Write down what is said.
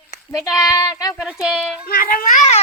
બેટા, કામ કરે છે? મારા.